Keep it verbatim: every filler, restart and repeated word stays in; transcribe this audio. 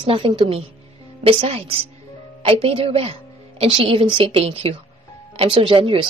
Nothing to me. Besides, I paid her well, and she even said thank you. I'm so generous.